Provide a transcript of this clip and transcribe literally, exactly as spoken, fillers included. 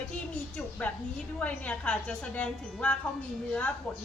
ที่มีจุกแบบนี้ด้วยเนี่ยค่ะ จะแสดงถึงว่าเขามีเนื้อผล